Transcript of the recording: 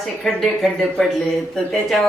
असे खड्डे खड्डे पडले तर त्याच्यावर.